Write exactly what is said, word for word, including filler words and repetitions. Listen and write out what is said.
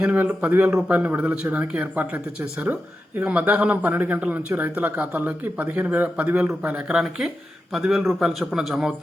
వేల పదివేల రూపాయలను విడుదల చేయడానికి ఏర్పాట్లు అయితే చేశారు. ఇక మధ్యాహ్నం పన్నెండు గంటల నుంచి రైతుల ఖాతాల్లోకి పదిహేను వేల పదివేల రూపాయల ఎకరానికి పదివేల రూపాయల చొప్పున జమ అవుతుంది.